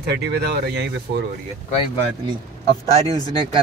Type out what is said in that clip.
30 पे था और यहीं पे 4 हो रही है। कोई बात नहीं, अफ्तारी उसने कर।